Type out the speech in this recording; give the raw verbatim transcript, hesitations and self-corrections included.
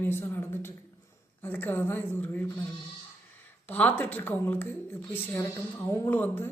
நியூஸாக நடந்துகிட்ருக்கு. அதுக்காக தான் இது ஒரு விழிப்புணர்வு. பார்த்துட்ருக்கவங்களுக்கு இது போய் சேரட்டும். அவங்களும் வந்து.